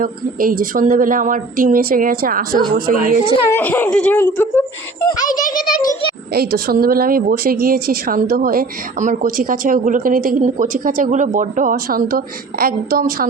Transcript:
এই যে সন্ধেবেলা আমার টিম এসে গেছে, আসর বসে গিয়েছে। এই তো সন্ধেবেলা আমি বসে গিয়েছি শান্ত হয়ে আমার কচি কাঁচাগুলোকে নিতে, কিন্তু কচি কাঁচাগুলো বড্ড অশান্ত, একদম শান্ত।